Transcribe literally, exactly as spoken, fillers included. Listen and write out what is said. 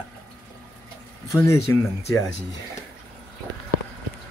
分裂成两只是。